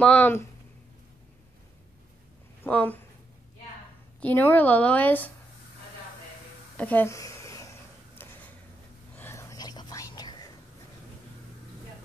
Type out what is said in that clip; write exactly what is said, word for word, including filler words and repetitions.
Mom. Mom. Yeah. Do you know where Lolo is? I don't, baby. Okay. We gotta go find her.